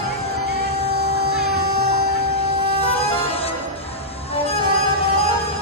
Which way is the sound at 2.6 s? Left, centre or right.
Centre.